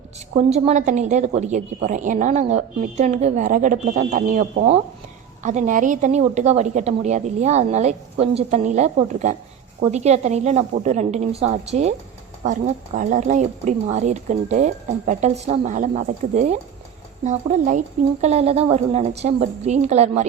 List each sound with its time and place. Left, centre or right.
0.3 s a woman's voice: right